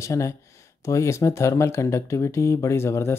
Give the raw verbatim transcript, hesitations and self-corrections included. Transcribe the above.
है। तो इसमें थर्मल कंडक्टिविटी बड़ी ज़बरदस्त।